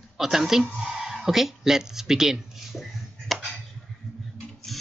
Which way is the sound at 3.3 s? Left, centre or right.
Centre.